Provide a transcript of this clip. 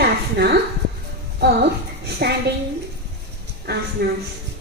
Asana of standing asanas.